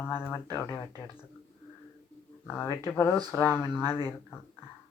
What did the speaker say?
மாதிரி மட்டும் அப்படியே வெட்டி எடுத்துக்கணும். நம்ம வெட்டி போடுறது சுறா மீன் மாதிரி இருக்கணும்.